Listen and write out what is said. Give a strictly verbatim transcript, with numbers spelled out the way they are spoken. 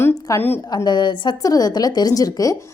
கண் அந்த சச்சரிதத்தில் தெரிஞ்சிருக்கு.